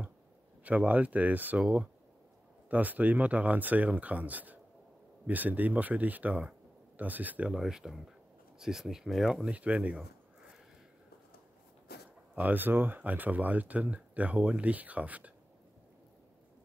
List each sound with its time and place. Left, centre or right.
0.7 s speech: right
7.5 s speech: centre
9.5 s speech: centre
12.4 s speech: right